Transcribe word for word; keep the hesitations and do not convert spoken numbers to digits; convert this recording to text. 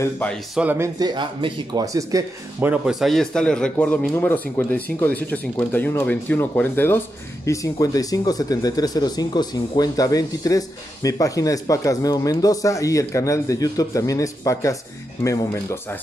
Del país, solamente a México. Así es que, bueno, pues ahí está, les recuerdo mi número cincuenta y cinco dieciocho cincuenta y uno veintiuno cuarenta y dos y cincuenta y cinco setenta y tres cero cinco cincuenta veintitrés. Mi página es Pacas Memo Mendoza y el canal de YouTube también es Pacas Memo Mendoza.